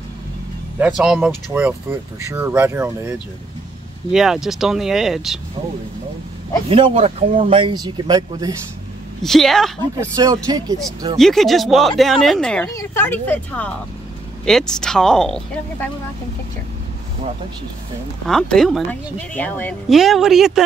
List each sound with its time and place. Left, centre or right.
0.7 s speech: centre
6.7 s speech: right
9.2 s speech: centre
9.9 s speech: centre
11.1 s speech: centre
18.2 s speech: centre